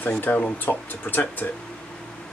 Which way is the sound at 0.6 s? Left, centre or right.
Left.